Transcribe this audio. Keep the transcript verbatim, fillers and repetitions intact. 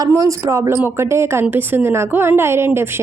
Hormones problem ఒక్కటే కనిపిస్తుంది నాకు, and iron deficiency.